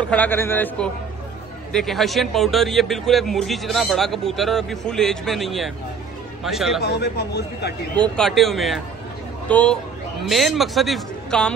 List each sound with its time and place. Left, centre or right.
0.1 s a man's voice: centre
6.8 s a man's voice: left
7.9 s a man's voice: centre